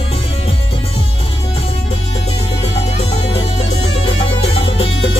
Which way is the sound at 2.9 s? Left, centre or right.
Left.